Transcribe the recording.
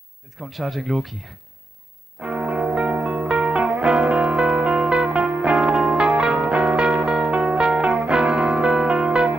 Jetzt kommt Charging Loki.